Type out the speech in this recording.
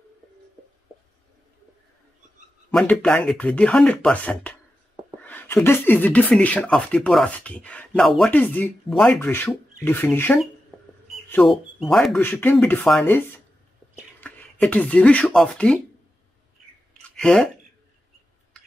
Multiplying it with the 100%. So this is the definition of the porosity. Now what is the void ratio definition? So void ratio can be defined as, it is the ratio of the here.